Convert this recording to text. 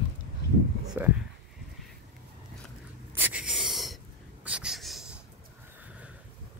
Så.